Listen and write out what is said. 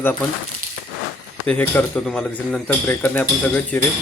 आपण ते हे करतो, तुम्हाला दिसेल. नंतर ब्रेकरने आपण सगळे चिरे.